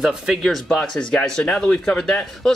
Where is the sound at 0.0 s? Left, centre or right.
Centre.